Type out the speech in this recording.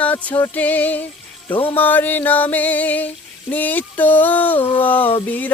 ছোটে তোমার নামে নিত্য।